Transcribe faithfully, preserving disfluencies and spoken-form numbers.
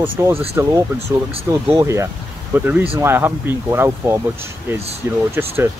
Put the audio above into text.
Stores are still open, so we can still go here. But the reason why I haven't been going out for much is, you know, just to